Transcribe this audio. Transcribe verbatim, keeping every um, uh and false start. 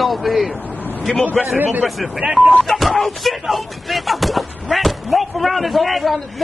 Over here. Get more aggressive, more aggressive. Oh shit! Oh, bitch. Wrap rope around his neck.